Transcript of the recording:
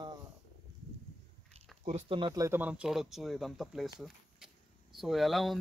కురుస్తున్నట్లయితే మనం చూడొచ్చు ఇదంతా ప్లేస్. సో ఎలా ఉంది?